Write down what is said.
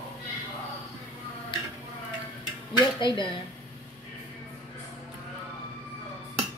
Yep, they done.